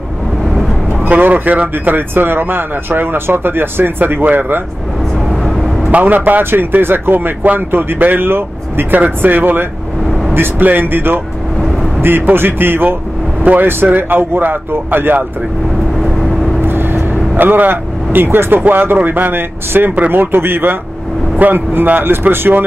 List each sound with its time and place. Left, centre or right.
1.0 s speech: right
5.3 s vehicle: centre
5.9 s speech: right
16.6 s vehicle: right
17.4 s speech: right